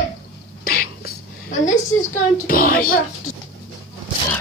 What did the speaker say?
Thanks. And this is going to be another after.